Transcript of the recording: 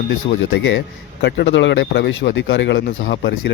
ಬಂಧಿಸುವ ಜೊತೆಗೆ ಕಟ್ಟಡದೊಳಗಡೆ ಪ್ರವೇಶಿಸುವ ಅಧಿಕಾರಿಗಳನ್ನು ಸಹ ಪರಿಶೀಲನೆ.